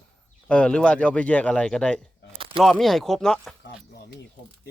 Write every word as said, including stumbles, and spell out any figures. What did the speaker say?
เออหรือว่าจะเอาไปแยกอะไรก็ได้ ล้อมีให้ครบเนาะ ครับล้อมีครบ